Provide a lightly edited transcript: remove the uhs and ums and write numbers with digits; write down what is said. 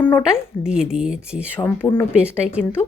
সম্পূর্ণটাই দিয়ে দিয়েছি, সম্পূর্ণ পেস্টটাই কিন্তু।